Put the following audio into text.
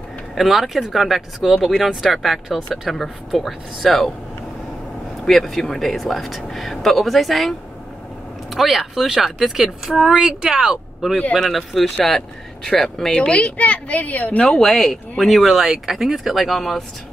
And a lot of kids have gone back to school, but we don't start back till September 4th. So we have a few more days left. But what was I saying? Oh yeah, flu shot. This kid freaked out when we went on a flu shot trip, maybe. Delete that video. No way. Yeah. When you were like, I think it's got like almost.